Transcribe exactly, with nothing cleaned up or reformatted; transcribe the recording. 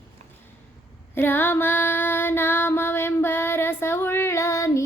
Rama ನಾಮವೆಂಬ ರಸವುಳ್ಳ.